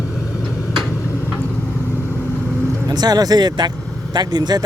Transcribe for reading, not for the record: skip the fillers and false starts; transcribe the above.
อันซ่าเราสิตักดินใส่